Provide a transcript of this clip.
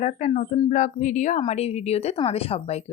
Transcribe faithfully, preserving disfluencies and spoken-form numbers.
একটা নতুন blog video আমার এই ভিডিওতে তোমাদের সবাইকে।